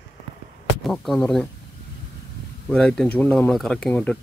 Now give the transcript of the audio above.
നോക്കാന്ന് പറഞ്ഞ് ഒരൈറ്റം ചൂണ്ട നമ്മൾ കറക്കി ഇങ്ങോട്ട്.